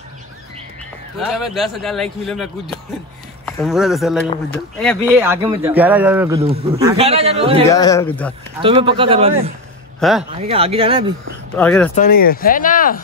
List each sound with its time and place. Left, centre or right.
1.1 s speech: centre
7.7 s speech: centre
8.6 s speech: centre
9.9 s speech: centre
10.3 s speech: centre
11.5 s speech: centre
11.9 s speech: centre